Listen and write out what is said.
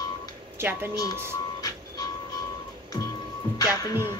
Japanese. Japanese.